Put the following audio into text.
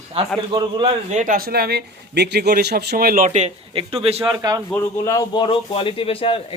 আজকের গরুগুলার রেট আসলে আমি বিক্রি করি সব সময় লটে একটু বেশি হওয়ার কারণ গরুগুলাও বড়, কোয়ালিটি বেশি, আর।